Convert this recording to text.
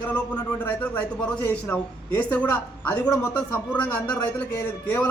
లోపు ఉన్నటువంటి రైతులకు రైతు భరోసా వేసినావు. వేస్తే కూడా అది కూడా మొత్తం సంపూర్ణంగా అందరు రైతులకు వేయలేదు. కేవలం.